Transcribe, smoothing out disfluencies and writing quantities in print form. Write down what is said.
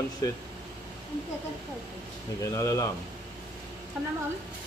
Sit. Ning another lamb. Come on, Mom.